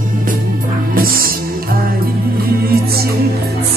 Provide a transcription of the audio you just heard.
是爱情。